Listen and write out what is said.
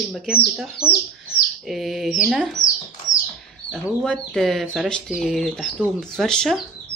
المكان بتاعهم هنا اهوت. فرشت تحتهم فرشه.